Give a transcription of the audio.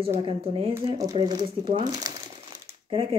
Isola cantonese, ho preso questi qua, cracker.